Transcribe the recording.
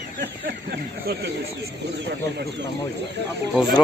Co ty myślisz, kurwa? Pozdro.